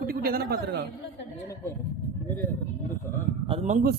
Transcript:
குட்டி குட்டியாக தானே பார்த்துருக்கோம். அது மங்கூஸ்.